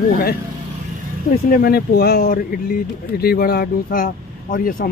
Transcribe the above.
वो है, तो इसलिए मैंने पोहा और इडली, इडली वड़ा, डोसा और ये।